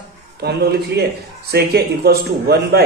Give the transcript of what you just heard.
तो हम लोग लिख लिए sec A equals to 1 by।